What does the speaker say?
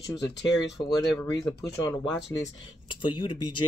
You was a terrorist for whatever reason, put you on the watch list for you to be jailed.